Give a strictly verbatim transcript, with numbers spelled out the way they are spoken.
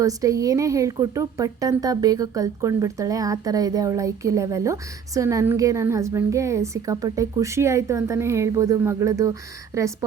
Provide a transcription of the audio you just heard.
ಅಷ್ಟೇ, ಏನೇ ಹೇಳ್ಕೊಟ್ರು ಪಟ್ಟಂತ ಬೇಗ ಕಲ್ತ್ಕೊಂಡು ಬಿಡ್ತಾಳೆ. ಆ ಥರ ಇದೆ ಅವಳ I Q level. So ನನಗೆ, ನನ್ನ ಹಸ್ಬೆಂಡ್ಗೆ ಸಿಕ್ಕಾಪಟ್ಟೆ ಖುಷಿ ಆಯಿತು ಅಂತಲೇ ಹೇಳ್ಬೋದು ಮಗಳದು ರೆಸ್ಪಾನ್ಸ್.